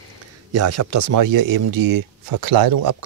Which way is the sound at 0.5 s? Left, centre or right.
Right.